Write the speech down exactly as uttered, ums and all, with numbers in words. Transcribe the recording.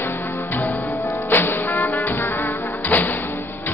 (no speech)